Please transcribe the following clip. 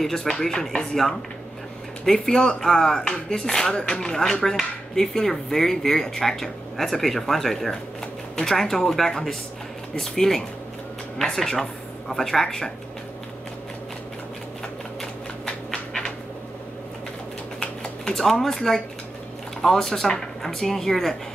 Just vibration is young. They feel, if this is other, I mean the other person, they feel you're very, very attractive. That's a Page of Wands right there. They're trying to hold back on this feeling, message of attraction. It's almost like also some, I'm seeing here that